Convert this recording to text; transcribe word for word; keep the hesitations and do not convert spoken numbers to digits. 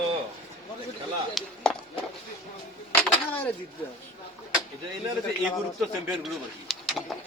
খেলা এটা এনার হচ্ছে এই গ্রুপ তো চ্যাম্পিয়ন গ্রুপ আর কি।